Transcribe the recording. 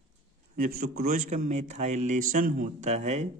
जब सुक्रोज का मेथाइलेशन होता है।